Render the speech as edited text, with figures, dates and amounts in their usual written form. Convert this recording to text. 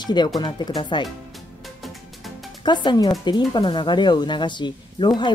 で行ってください。カッサによってリンパの流れを促し、老廃